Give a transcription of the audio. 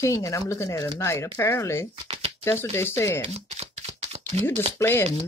King and I'm looking at a knight. Apparently, that's what they're saying. You're displaying.